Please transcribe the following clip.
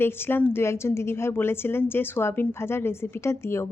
দেখছিলাম দু একজন দিদিভাই বলেছিলেন যে সোয়াবিন ভাজার রেসিপিটা দিও।